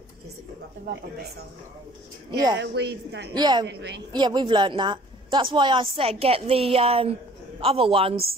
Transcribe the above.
Because of the rubber bit in the side. Yeah, we've done that, didn't we? Yeah, we've learnt that. That's why I said get the other ones.